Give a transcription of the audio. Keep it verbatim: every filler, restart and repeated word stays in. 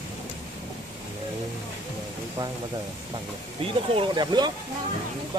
Này, mà cái quang bao giờ bằng được. Tí nó khô nó còn đẹp nữa.